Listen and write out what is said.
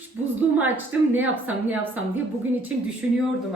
Buzluğumu açtım, ne yapsam ne yapsam diye bugün için düşünüyordum.